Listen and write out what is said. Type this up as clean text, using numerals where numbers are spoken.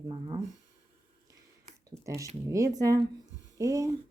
Ma. Tu też nie widzę. I